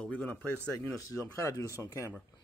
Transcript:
So we're gonna place that Uniseal. I'm trying to do this on camera.